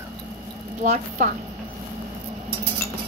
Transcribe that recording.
Block 5.